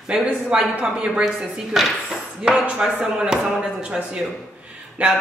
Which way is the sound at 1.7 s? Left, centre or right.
Centre.